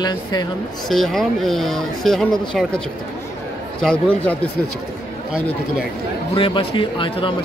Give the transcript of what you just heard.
Seyhan. Seyhan'la da şarka çıktık. Buranın caddesine çıktık. Aynı ötekiler gibi. Buraya başka Ayta'dan başka.